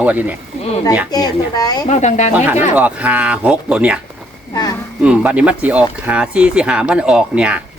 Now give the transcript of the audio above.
งวดที่เนี่ย เนี่ย เว้าดังๆ ว่าหันมันออก56ตัวเนี่ย ค่ะ บัดนี้มันสิออก54 45มันออกเนี่ย